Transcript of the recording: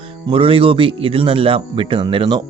മുരളി ഗോപി ഇതിൽ നിന്നെല്ലാം വിട്ടുനിന്നിരുന്നു.